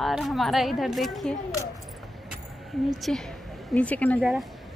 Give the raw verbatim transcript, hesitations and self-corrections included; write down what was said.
और हमारा इधर देखिए नीचे नीचे का नज़ारा।